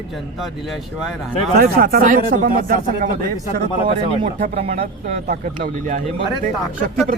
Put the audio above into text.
जनता दिल्याशिवाय राहणार साहेब, सातारा लोकसभा मतदारसंघामध्ये शरद पवार यांनी मोठ्या प्रमाणात ताकद लावलेली आहे. मग ते अरे ताकद शक्ती.